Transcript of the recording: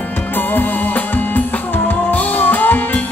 คน